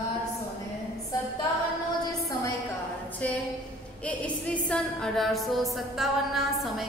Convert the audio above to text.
1857નો જે સમયકાળ છે એ ઈસવીસન 1857ના સમય.